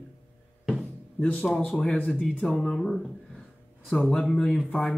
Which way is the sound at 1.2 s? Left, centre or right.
Left.